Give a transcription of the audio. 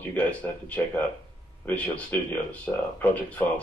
You guys have to check out Visual Studio's project file.